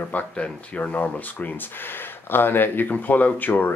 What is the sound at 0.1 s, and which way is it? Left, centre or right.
Speech, left.